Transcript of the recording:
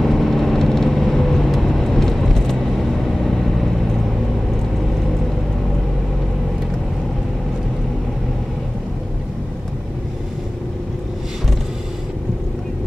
(no speech)